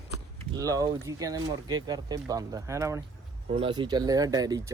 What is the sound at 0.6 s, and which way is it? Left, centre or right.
Speech, centre.